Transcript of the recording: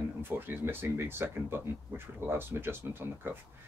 Unfortunately, is missing the second button, which would allow some adjustment on the cuff.